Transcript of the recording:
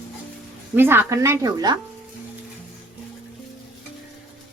मी झाकण नाही ठेवलं.